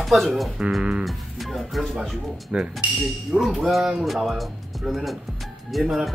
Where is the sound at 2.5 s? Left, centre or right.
Right.